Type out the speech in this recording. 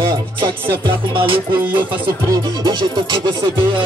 Só que cê é fraco, maluco e eu faço free. O jeito que você vê é.